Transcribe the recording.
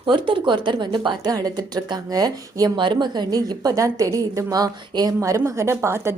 ஒருத்தருக்கு ஒருத்தர் வந்து பார்த்து அழுதுட்டு இருக்காங்க. என் மருமகன்னு இப்பதான் தெரியுதுமா, என் மருமகனை பார்த்தது.